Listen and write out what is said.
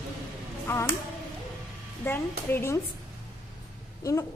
On, then readings in.